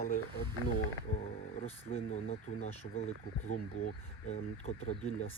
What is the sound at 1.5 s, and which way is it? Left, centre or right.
Speech, left.